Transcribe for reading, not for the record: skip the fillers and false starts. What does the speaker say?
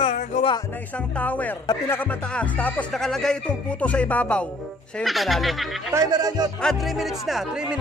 Makakagawa ng isang tower na pinakamataas, tapos nakalagay itong puto sa ibabaw, siya yung panalo. Timer nyo, 3 minutes na, 3 minutes.